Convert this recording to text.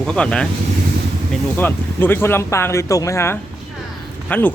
เขาก่อนนะ เมนูเขาก่อนหนูเป็นคนลำปางโดยตรงไหมคะ ถ้าหนู